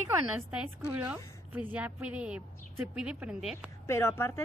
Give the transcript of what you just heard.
Cuando está oscuro, pues ya se puede prender. Pero aparte.